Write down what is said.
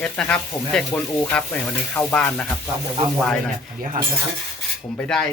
นะครับ ผมเจกบนอูครับวันนี้เข้าบ้านนะครับก็จะวุ่นวายหน่อย เดี๋ยวหัก นะครับ ผมไปได้